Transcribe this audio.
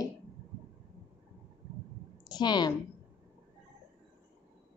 Cam.